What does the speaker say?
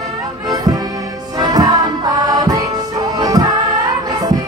Tam palikšu.